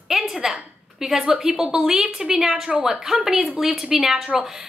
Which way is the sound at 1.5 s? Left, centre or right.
Right.